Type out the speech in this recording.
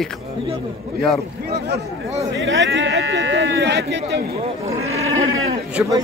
يا رب.